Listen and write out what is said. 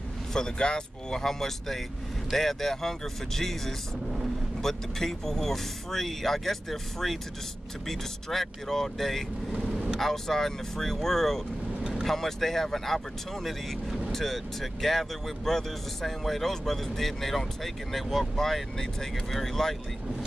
For the gospel, how much they have that hunger for Jesus, but the people who are free, I guess they're free to be distracted all day outside in the free world, how much they have an opportunity to gather with brothers the same way those brothers did, and they don't take it, and they walk by it, and they take it very lightly.